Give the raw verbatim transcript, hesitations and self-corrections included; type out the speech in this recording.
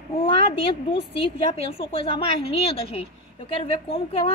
Lá dentro do circo. Já pensou coisa mais linda, gente? Eu quero ver como que ela